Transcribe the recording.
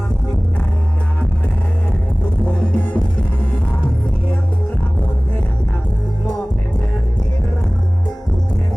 ความจริงใจจากแฟนทุกคน ฝากเสียงกระบวนแทนครับมอบให้แฟนที่รักทุกแห่ง